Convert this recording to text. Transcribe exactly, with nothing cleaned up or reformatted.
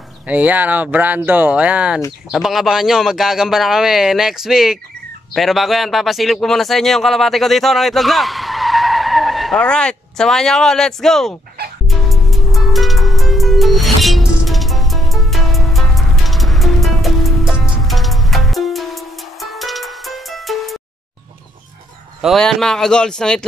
Ayan, oh, Brando. Ayan. Abang-abangan nyo, maggagamba na kami next week. Pero bago yan, papasilip ko muna sa inyo yung kalapati ko dito ng itlog na. Alright, samahan niyo ako. Let's go! So ayan mga ka-golds, ng itlog.